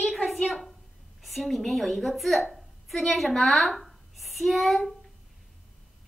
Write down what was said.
一颗星，星里面有一个字，字念什么？仙。